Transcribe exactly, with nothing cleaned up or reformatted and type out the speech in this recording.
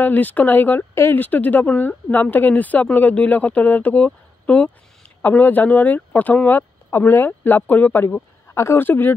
লিষ্টখন আহি গ'ল। এই লিষ্টত যদি আপোনাৰ নাম থাকে, নিশ্চয় আপোনালোকে দুই লাখ সত্তৰ হাজাৰ টকাটো আপোনালোকে জানুৱাৰীৰ প্ৰথম মাহত আপোনালোকে লাভ কৰিব পাৰিব। আশা কৰিছোঁ ভিডিঅ'।